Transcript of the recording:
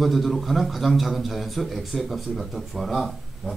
되도록 하는 가장 작은 자연수 x의 값을 갖다 구하라.